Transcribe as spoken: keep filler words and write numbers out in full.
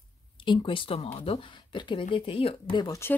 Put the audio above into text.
In questo modo, perché vedete io devo cercare.